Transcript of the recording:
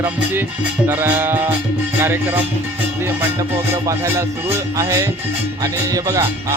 कार्यक्रमची. तर कार्यक्रम जे मंडप वगैरे बांधायला सुरू आहे. आणि हे बघा.